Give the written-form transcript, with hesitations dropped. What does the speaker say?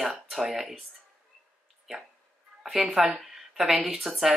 Teuer ist. Ja, auf jeden Fall verwende ich zurzeit.